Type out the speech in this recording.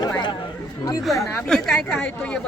ठीक है ना? अब ये काय का है तो ये।